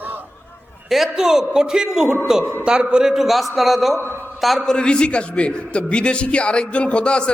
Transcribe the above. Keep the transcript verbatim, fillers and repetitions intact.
এত কঠিন মুহূর্ত, তারপরে একটু গাছ নাড়া দাও, তারপরে রিজিক আসবে। তো বিদেশি কি আরেকজন খোদা আছে?